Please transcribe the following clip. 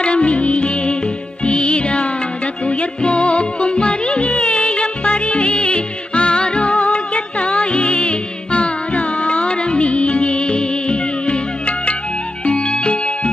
நீயே, தீராத துயர் போக்கும் மரியே எம் பரிவே, ஆரோக்கிய தாயே ஆதாரம் நீயே.